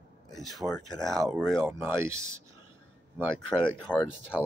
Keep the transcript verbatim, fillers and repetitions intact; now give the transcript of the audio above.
It's working out real nice. My credit card's telling.